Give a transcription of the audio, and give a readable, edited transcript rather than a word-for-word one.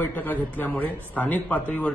बैठका घेतल्यामुळे स्थानिक पातळीवर.